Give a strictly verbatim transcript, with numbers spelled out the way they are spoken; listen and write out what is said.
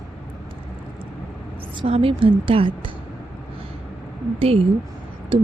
स्वामी म्हणतात, देव.